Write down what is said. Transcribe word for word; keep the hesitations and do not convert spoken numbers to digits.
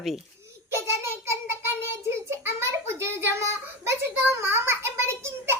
কে জানে কোন দোকানে ঝুলছে আমার পুজোর জামা, বেচে দাও মামা এবারে কিনতে।